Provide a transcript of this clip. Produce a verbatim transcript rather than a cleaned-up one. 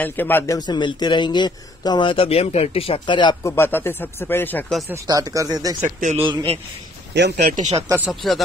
के माध्यम से मिलते रहेंगे। तो हमारे तब एम थर्टी शक्कर है, आपको बताते। सबसे पहले शक्कर से स्टार्ट करते, देख सकते हैं लूज में एम थर्टी शक्कर सबसे ज्यादा।